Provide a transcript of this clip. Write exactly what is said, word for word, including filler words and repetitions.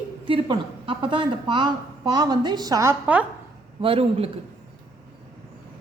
திருப்பணும். அப்போ தான் இந்த பா பா வந்து ஷார்ப்பாக வரும் உங்களுக்கு.